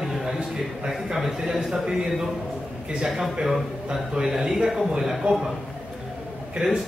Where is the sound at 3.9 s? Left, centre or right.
Centre.